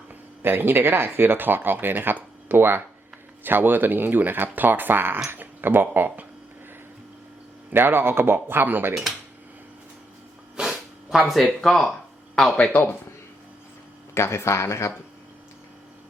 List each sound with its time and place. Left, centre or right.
0.1 s speech: right
7.7 s speech: right
10.6 s snort: centre
12.4 s speech: centre
14.1 s speech: left